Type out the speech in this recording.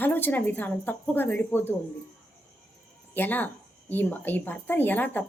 ఆలోచన విధానం తప్పుగా వెళ్ళిపోతూ ఉంది. ఎలా ఈ భర్తని ఎలా తప్పు